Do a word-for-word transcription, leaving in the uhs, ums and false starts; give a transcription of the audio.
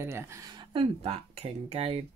And that can go.